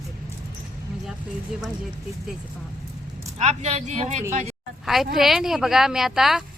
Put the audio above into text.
म्हणजे आपले जे भाजी आहेत तेच द्यायचे तुम्हाला. आपल्याला जी आहेत भाजी. हाय फ्रेंड, हे बघा, मी आता.